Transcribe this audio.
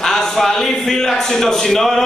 Ασφαλή φύλαξη των συνόρων.